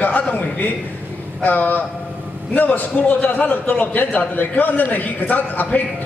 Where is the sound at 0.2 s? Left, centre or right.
Left.